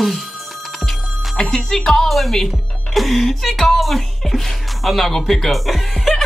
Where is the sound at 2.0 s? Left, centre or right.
Centre.